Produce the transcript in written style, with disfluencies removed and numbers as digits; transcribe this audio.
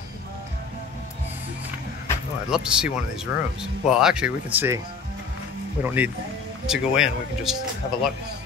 Oh, I'd love to see one of these rooms. Well, actually, we can see. We don't need to go in. We can just have a look.